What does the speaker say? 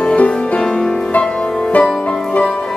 (no speech)